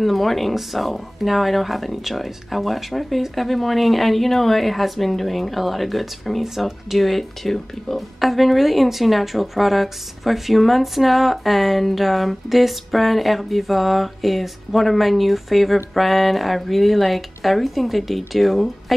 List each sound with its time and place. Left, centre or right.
0.0 s speech: centre